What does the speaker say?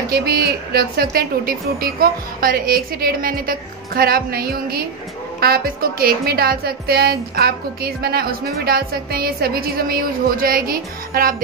के भी रख सकते हैं टूटी फ्रूटी को, और 1 से 1.5 महीने तक ख़राब नहीं होंगी। आप इसको केक में डाल सकते हैं, आप कुकीज़ बनाएं उसमें भी डाल सकते हैं, ये सभी चीज़ों में यूज़ हो जाएगी। और आप।